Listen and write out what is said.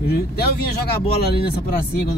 Até eu vinha jogar bola ali nessa pracinha quando